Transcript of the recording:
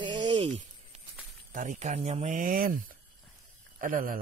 Hei, tarikannya men. Adalah.